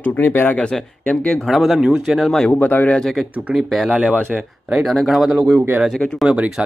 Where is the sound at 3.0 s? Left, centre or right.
Centre.